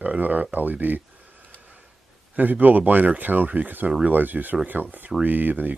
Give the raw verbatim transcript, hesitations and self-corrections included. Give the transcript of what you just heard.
another L E D. And if you build a binary counter, you can sort of realize you sort of count three, then you